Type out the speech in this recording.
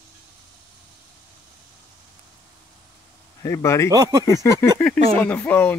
Hey, buddy. Oh, he's on the phone.